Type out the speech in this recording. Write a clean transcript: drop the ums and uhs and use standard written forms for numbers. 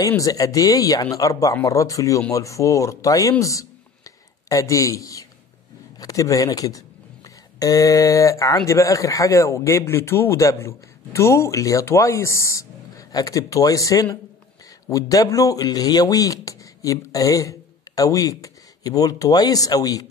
Times a day يعني 4 مرات في اليوم، أقول 4 times a day، اكتبها هنا كده. عندي بقى آخر حاجة وجايب لي 2 و W، 2 اللي هي twice، اكتب twice هنا، وال W اللي هي week، يبقى اهي a week، يبقى أقول twice a week.